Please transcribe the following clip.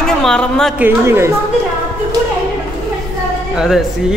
മറന്നാ കഴിഞ്ഞു ഗൈസ്. അതെ.